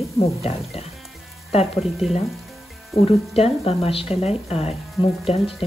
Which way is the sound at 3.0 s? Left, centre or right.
Left.